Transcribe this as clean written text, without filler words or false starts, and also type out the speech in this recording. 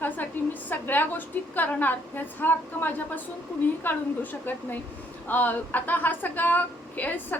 साठी मी सगळ्या गोष्टी करणार ह्याचा हक्क माझ्यापासून कुणीही काढून घेऊ शकत नाही. आता हा सगळा खेळ.